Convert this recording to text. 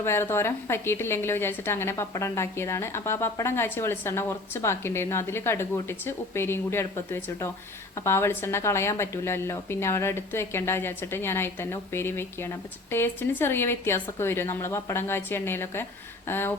ചെറുപയർ തോരൻ പറ്റിയിട്ടില്ലെങ്കിലോ വിചാരിച്ചിട്ട് അങ്ങനെ പപ്പടം ഉണ്ടാക്കിയതാണ്. അപ്പോൾ ആ പപ്പടം കാച്ചി വെളിച്ചെണ്ണ കുറച്ച് ബാക്കിയുണ്ടായിരുന്നു. അതിൽ കടുക് പൊട്ടിച്ച് ഉപ്പേരിയും കൂടി അടുപ്പത്ത് വെച്ചു കേട്ടോ. അപ്പോൾ ആ വെളിച്ചെണ്ണ കളയാൻ പറ്റൂലല്ലോ, പിന്നെ അവിടെ എടുത്ത് വെക്കേണ്ട വിചാരിച്ചിട്ട് ഞാൻ അതിൽ തന്നെ ഉപ്പേരിയും വെക്കുകയാണ്. അപ്പോൾ ടേസ്റ്റിന് ചെറിയ വ്യത്യാസമൊക്കെ വരും നമ്മൾ പപ്പടം കാച്ചി എണ്ണയിലൊക്കെ.